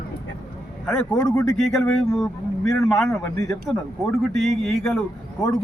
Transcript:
అదే కోడిగుడ్డు ఈకలు మీరు నేను చెప్తున్నాను, కోడిగుడ్డు ఈకలు కోడి.